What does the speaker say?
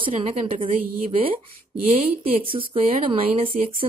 என்ன கண்டிருக்குது? ஈவு 8x squared minus x.